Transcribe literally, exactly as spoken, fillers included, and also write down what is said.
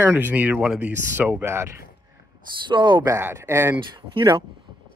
Mariners needed one of these so bad. So bad. And, you know,